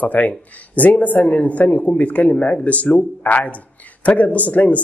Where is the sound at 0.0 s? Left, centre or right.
Left.